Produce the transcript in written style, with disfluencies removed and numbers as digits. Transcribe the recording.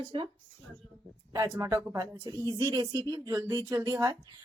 রাজমাটাও খুব ভালো হয়েছিল। ইজি রেসিপি, জলদি জলদি হয়।